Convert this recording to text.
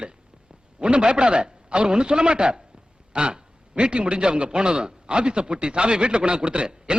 ஒண்ணும் பயப்படாத, அவர் ஒண்ணும் சொல்ல மாட்டார். மீட்டிங் முடிஞ்சு அவங்க போனதும் ஆபீஸ பூட்டி சாவியை வீட்டுல கொண்டாந்து கொடுத்துரு. என்ன?